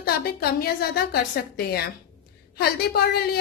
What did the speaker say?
मुताबिक कम या ज़्यादा कर सकते हैं। हल्दी पाउडर लिया।